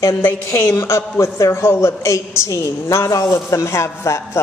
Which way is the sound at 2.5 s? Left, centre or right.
Left.